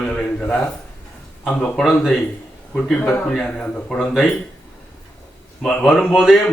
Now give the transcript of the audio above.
என்கிறார். அந்த குழந்தை குட்டி பத்மினியான அந்த குழந்தை வரும்போதே.